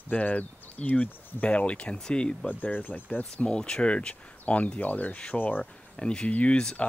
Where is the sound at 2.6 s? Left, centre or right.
Left.